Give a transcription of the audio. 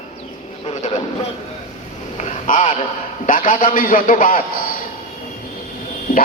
করে দেবেন। আর ঢাকাগামী যত বাস।